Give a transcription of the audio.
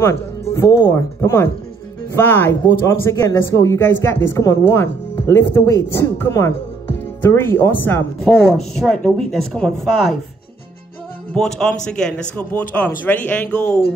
On. 4. Come on. 5. Both arms again. Let's go. You guys got this. Come on. 1. Lift the weight. 2. Come on. 3. Awesome. 4. Strength, no weakness. Come on. 5. Both arms again. Let's go. Both arms. Ready and go.